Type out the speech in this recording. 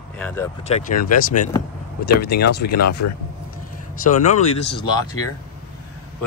And protect your investment with everything else we can offer. So normally this is locked here, but